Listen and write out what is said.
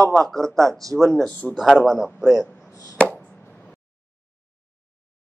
કરતા જીવનને સુધારવાના પ્રયત્ન.